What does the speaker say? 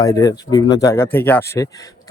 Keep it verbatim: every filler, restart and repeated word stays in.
বাইরের বিভিন্ন জায়গা থেকে আসে।